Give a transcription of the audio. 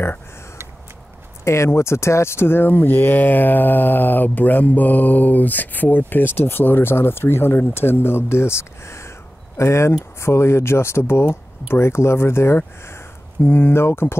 And what's attached to them? Yeah, Brembos, 4 piston floaters on a 310 mil disc, and fully adjustable brake lever there. No complaints.